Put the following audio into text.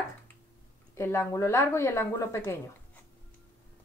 El ángulo largo y el ángulo pequeño.